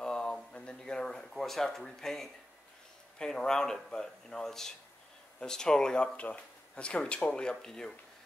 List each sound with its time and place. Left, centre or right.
0.0 s a sound: centre
3.2 s speech: centre
6.1 s speech: left